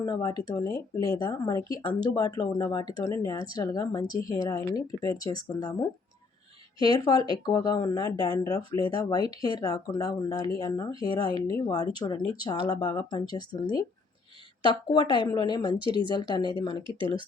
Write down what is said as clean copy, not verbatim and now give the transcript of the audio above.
ఉన్న వాటితోనే లేదా మనకి అందుబాటులో ఉన్న వాటితోనే న్యాచురల్గా మంచి హెయిర్ ఆయిల్ని ప్రిపేర్ చేసుకుందాము. హెయిర్ ఫాల్ ఎక్కువగా ఉన్న, డాండ్రఫ్ లేదా వైట్ హెయిర్ రాకుండా ఉండాలి అన్న హెయిర్ ఆయిల్ని వాడి చూడండి, చాలా బాగా పనిచేస్తుంది. తక్కువ టైంలోనే మంచి రిజల్ట్ అనేది మనకి తెలుస్తుంది.